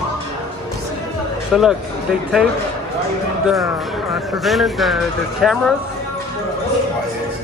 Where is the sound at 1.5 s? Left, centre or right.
Centre.